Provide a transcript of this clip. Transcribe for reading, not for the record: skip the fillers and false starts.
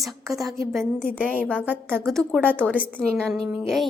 ಸಖತ್ತಾಗಿ ಬಂದಿದೆ. ಇವಾಗ ತೆಗೆದು ಕೂಡ ತೋರಿಸ್ತೀನಿ ನಾನು ನಿಮಗೆ.